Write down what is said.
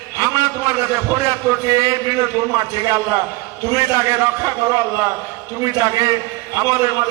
আমরা তোমার কাছে ফরিয়াদ করছি এই বিনোদপুর মাঠ থেকে আল্লাহ, তুমি তাকে রক্ষা করো আল্লাহ, তুমি তাকে আমাদের মাঝে।